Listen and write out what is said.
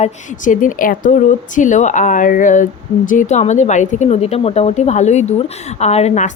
সেদিন এত রোদ ছিল, আর যেহেতু আমাদের বাড়ি থেকে নদীটা মোটামুটি ভালোই দূর, আর।